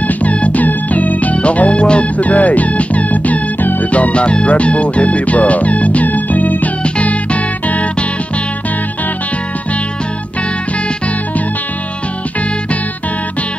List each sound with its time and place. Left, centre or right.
0.2 s music: left